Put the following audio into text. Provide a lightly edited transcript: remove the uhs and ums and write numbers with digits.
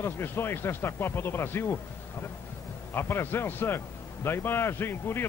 Transmissões desta Copa do Brasil. A presença da imagem bonita.